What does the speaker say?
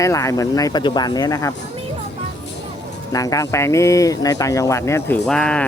หลายเหมือนในปัจจุบันนี้นะครับ หนังกลางแปลงนี่ในต่างจังหวัดเนี่ยถือว่า